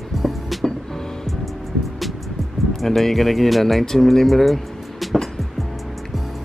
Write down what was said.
And then you're gonna get a 19 millimeter.